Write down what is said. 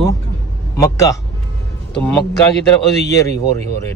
मक्का, तो मक्का की तरफ ये रही, वो रही, वो रही।